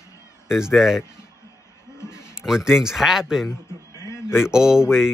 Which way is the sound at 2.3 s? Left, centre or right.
Centre.